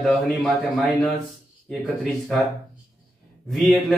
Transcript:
10ની માથે -31 ઘાત. વી એટલે.